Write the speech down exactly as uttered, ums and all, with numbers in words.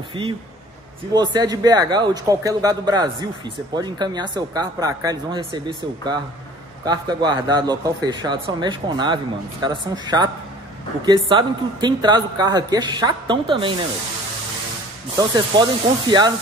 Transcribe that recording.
Confio. Se você é de B H ou de qualquer lugar do Brasil, filho, você pode encaminhar seu carro pra cá, eles vão receber seu carro. O carro fica guardado, local fechado, só mexe com nave, mano. Os caras são chatos, porque eles sabem que quem traz o carro aqui é chatão também, né, velho? Então vocês podem confiar no